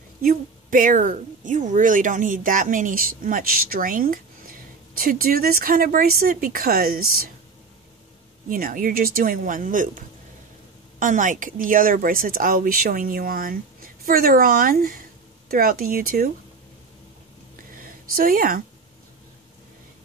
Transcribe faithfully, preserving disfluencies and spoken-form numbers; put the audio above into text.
You bear, you really don't need that many much string to do this kind of bracelet because, you know, you're just doing one loop. Unlike the other bracelets I'll be showing you on further on throughout the YouTube. So yeah.